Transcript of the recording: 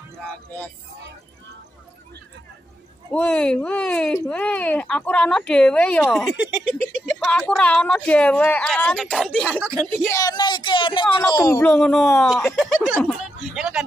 Wih, wih, wih, aku ra ono dhewe yo. Kok aku ra ono dhewean? Kegantian kok ganti enek iki enek. Ono gemblong ngono. Ya kok.